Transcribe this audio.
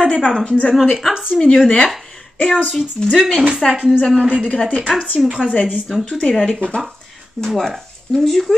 Pardon, qui nous a demandé un petit millionnaire. Et ensuite de Mélissa qui nous a demandé de gratter un petit mot croisé à 10. Donc tout est là les copains. Voilà. Donc du coup,